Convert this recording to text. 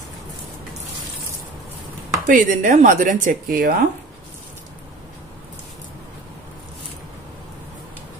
അപ്പോൾ ഇതിന്റെ മധുരം ചെക്ക് ചെയ്യുക.